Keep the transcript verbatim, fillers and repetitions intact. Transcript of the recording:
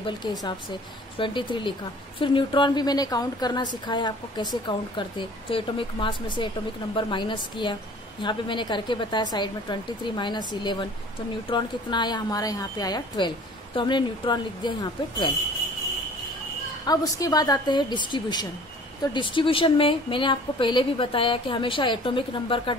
के हिसाब से तेईस लिखा। फिर न्यूट्रॉन भी मैंने काउंट करना सिखाया आपको कैसे काउंट करते, तो एटॉमिक मास में से atomic number minus किया, यहाँ पे मैंने करके बताया साइड में तेईस माइनस इलेवन, तो न्यूट्रॉन कितना आया हमारा यहाँ पे आया ट्वेल्व, तो हमने न्यूट्रॉन लिख दिया यहाँ पे ट्वेल्व। अब उसके बाद आते हैं डिस्ट्रीब्यूशन। तो डिस्ट्रीब्यूशन में मैंने आपको पहले भी बताया कि हमेशा एटॉमिक नंबर का।